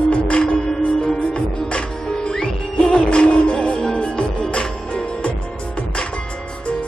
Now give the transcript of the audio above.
Yeah.